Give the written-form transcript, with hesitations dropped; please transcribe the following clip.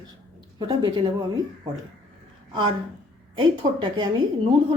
ওটা বেটে নেবো আমি পরে। আর এই থোরটাকে আমি নুন।